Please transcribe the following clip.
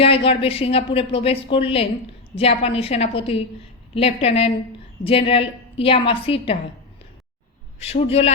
জয়গর্বে সিঙ্গাপুরে প্রবেশ করলেন জাপানি সেনাপতি লেফটেন্যান্ট জেনারেল ইয়ামাশিটা। সূর্যলাল।